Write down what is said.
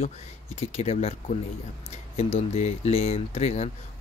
Y que quiere hablar con ella, en donde le entregan.